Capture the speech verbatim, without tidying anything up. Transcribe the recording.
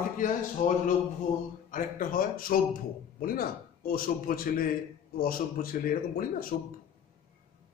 কি হয়? সহজলভ্য। আরেকটা হয় সভ্য, বলি না ও সভ্য ছেলে, ও অসভ্য ছেলে, এরকম বলি না, সভ্য।